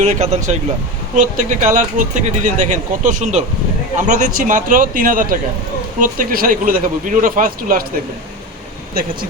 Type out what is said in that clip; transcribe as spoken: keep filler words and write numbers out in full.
কাতান শাড়িগুলো প্রত্যেকটা কালার, প্রত্যেকটা ডিজাইন দেখেন কত সুন্দর। আমরা দিচ্ছি মাত্র তিন হাজার টাকা। প্রত্যেকটা শাড়ি খুলে দেখাবো, ভিডিওটা first to last দেখবেন। দেখাচ্ছি।